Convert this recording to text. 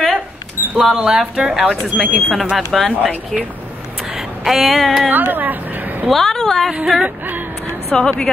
A lot of laughter. Alex is making fun of my bun. Thank you. And a lot of laughter. A lot of laughter. So I hope you guys.